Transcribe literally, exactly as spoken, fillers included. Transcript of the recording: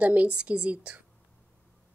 Esquisito.